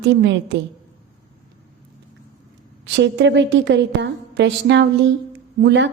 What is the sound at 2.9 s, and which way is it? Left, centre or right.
A woman's voice, right.